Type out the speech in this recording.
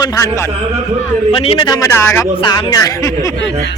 นพันธ์ก่อน วันนี้ไม่ธรรมดาครับ3งาน